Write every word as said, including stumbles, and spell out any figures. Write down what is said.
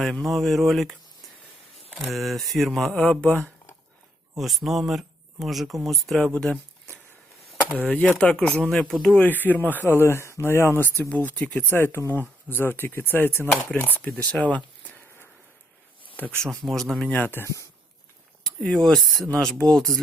Маємо новий ролик. Е, Фірма Abba. Ось номер, може, комусь треба буде. Е, Є також вони по других фірмах, але в наявності був тільки цей, тому взяв тільки цей. Ціна, в принципі, дешева. Так що можна міняти. І ось наш болт з.